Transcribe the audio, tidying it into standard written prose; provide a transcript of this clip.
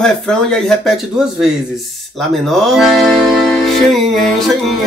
Refrão e aí repete duas vezes. Lá menor.